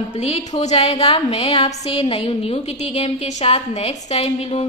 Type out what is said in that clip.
Complete हो जाएगा। मैं आपसे new kitty game के साथ नेक्स्ट टाइम मिलूंगी।